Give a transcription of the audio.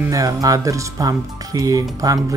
Adarsh palm tree.